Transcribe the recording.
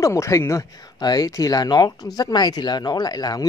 Được một hình thôi. Đấy thì là nó rất may thì là nó lại là nguyên.